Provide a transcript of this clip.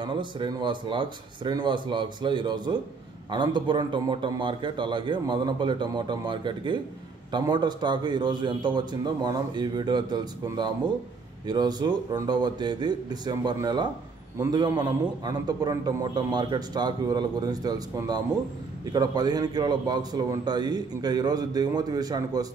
Channel Srinivas lakhs. Srinivas లాక్స్లో ఈరోజు Anantapuram tomato market అలాగే Madanapalle tomato మార్కెట్కి టమోటా స్టాక్ ఈరోజు ఎంత వచ్చిందో మనం ఈ వీడియోలో తెలుసుకుందాము. ఈరోజు 2వ తేదీ డిసెంబర్ నెల. ముందుగా మనము అనంతపురం tomato market stock వివరాల గురించి తెలుసుకుందాము. ఇక్కడ 15 కిలోల బాక్సులు ఉంటాయి. ఇంకా ఈరోజు దిగుమతి విషయానికి వస్తే